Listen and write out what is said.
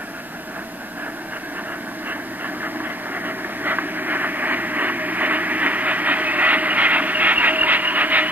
(no speech)